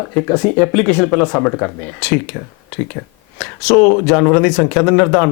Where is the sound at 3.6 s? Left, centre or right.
Centre.